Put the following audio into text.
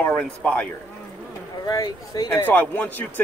Are inspired. All right, say that. And so I want you to